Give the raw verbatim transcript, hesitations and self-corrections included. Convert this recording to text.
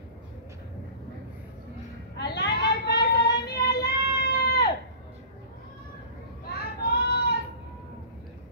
¡Alan, el paso, Daniela! ¡Vamos!